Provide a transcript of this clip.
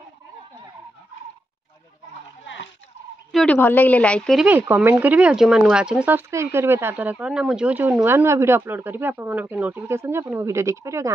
ଭିଡ଼ିଓଟି ଭଲ ଲାଗିଲେ ଲାଇକ୍ କରିବେ, କମେଣ୍ଟ କରିବେ ଆଉ ଯେଉଁମାନେ ନୂଆ ଅଛନ୍ତି ସବସ୍କ୍ରାଇବ୍ କରିବେ। ତା ଦ୍ୱାରା କ'ଣ ନା ମୁଁ ଯେଉଁ ଯେଉଁ ନୂଆ ନୂଆ ଭିଡ଼ିଓ ଅପଲୋଡ଼ କରିବି, ଆପଣମାନଙ୍କ ପାଖରେ ନୋଟିଫିକେସନ୍, ଆପଣ ମୋ ଭିଡ଼ିଓ ଦେଖିପାରିବେ। ଗାଁ।